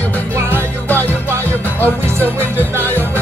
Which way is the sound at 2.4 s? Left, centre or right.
Right.